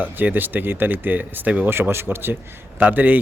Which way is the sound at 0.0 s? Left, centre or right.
Right.